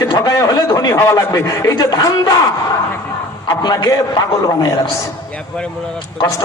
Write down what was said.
ঠকায় হলে ধনী হওয়া লাগবে। এই যে ধান্দা আপনাকে পাগল বানায় রাখছে। কষ্ট।